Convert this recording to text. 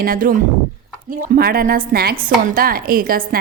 ಏನಾದರೂ ಮಾಡೋಣ ಸ್ನ್ಯಾಕ್ಸು ಅಂತ ಈಗ.